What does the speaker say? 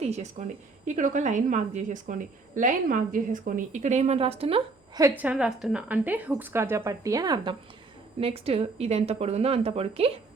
తీసేసుకోండి. ఇక్కడ ఒక లైన్ మార్క్ చేసేసుకోండి. లైన్ మార్క్ చేసేసుకొని ఇక్కడ ఏమని రాస్తున్నా, హెచ్ అని రాస్తున్నా, అంటే హుక్స్ కాజా పట్టి అని అర్థం. నెక్స్ట్ ఇది ఎంత పొడుగుందో అంత పొడుగుకి.